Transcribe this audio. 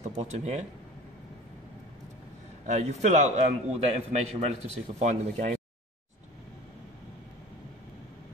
The bottom here. You fill out all their information relative so you can find them again.